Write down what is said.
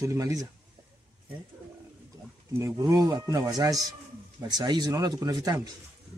Tulimaliza. Tumegrow, hakuna wazazi, but saa hizi unaona tuko na vitambi.